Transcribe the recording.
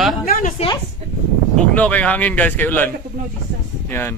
No, na sis? Bugno kay hangin guys, kay ulan. Tugnaw Jesus. Yan.